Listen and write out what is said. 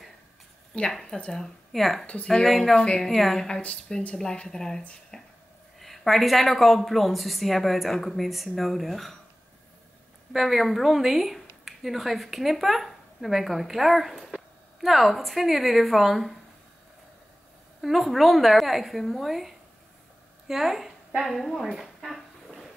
Ja, dat wel. Ja, tot hier alleen dan, ongeveer. Ja. Die uiterste punten blijven eruit. Ja. Maar die zijn ook al blond, dus die hebben het ook het minste nodig. Ik ben weer een blondie. Nu nog even knippen. Dan ben ik alweer klaar. Nou, wat vinden jullie ervan? Nog blonder. Ja, ik vind het mooi. Jij? Ja, heel mooi. Ja.